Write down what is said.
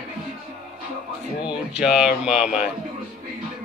Fujar Mama.